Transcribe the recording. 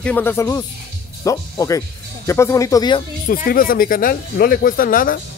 ¿Quiere mandar saludos? ¿No? Ok. Que pase bonito día. Sí, suscríbase a mi canal. No le cuesta nada.